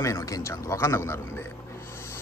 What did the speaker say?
名のケンちゃんと分かんなくなるんで。